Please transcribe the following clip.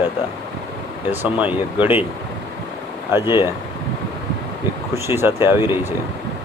હતા. એ સમય, એ ઘડી આજે એક ખુશી સાથે આવી રહી છે.